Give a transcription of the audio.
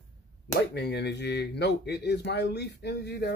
Lightning energy. No, it is my leaf energy that